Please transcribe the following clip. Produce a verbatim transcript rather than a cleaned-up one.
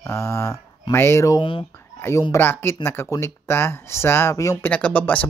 Uh, mayroong yung bracket nakakonekta sa yung pinakababa sa